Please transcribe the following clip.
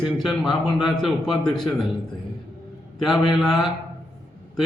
सिंचन महामंडळाचे उपाध्यक्ष झाले ते. त्यावेळेला. ते.